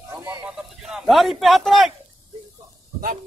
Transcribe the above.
Nomor motor 76. Dari PH Trek.